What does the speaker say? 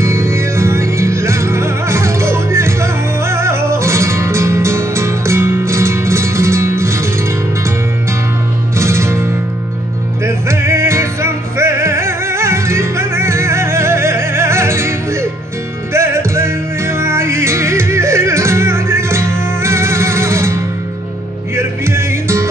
La isla llegó. Desde San Felipe, desde la isla llegó, y el viento.